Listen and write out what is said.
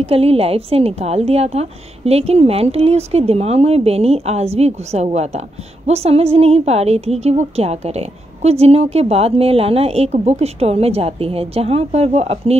Physically life से निकाल दिया था, लेकिन मेंटली उसके दिमाग में बेनी आज भी घुसा हुआ था। वो समझ नहीं पा रही थी कि वो क्या करे। कुछ दिनों के बाद में लाना एक बुक स्टोर में जाती है, जहां पर वो अपनी।